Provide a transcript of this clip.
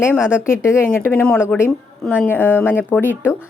അതൊക്കെ ഇട്ട് കഴിഞ്ഞിട്ട് പിന്നെ മുളക് പൊടിയും മഞ്ഞൾപ്പൊടി ഇട്ടു.